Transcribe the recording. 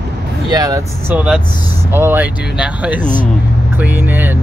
Yeah, that's all I do now is clean and.